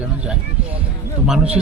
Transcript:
যেন যায়। তো মানুষের।